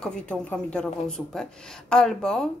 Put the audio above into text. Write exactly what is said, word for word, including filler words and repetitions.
Smakowitą pomidorową zupę, albo